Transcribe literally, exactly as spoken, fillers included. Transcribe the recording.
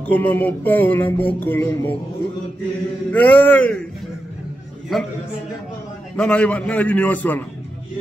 Koma mopao na mokolo moko. Hey! Nana nayebi nyonso wana.